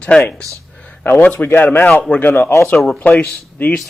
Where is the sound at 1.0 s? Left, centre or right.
Left.